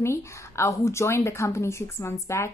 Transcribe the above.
Who joined the company 6 months back.